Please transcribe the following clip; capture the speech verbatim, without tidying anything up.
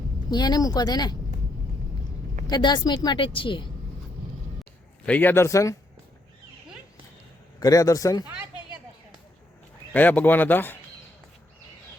એને મૂકવા દે ને કે દસ મિનિટ માટે જ છીએ. થઈ ગયા દર્શન? કર્યા દર્શન? કયા ભગવાન હતા?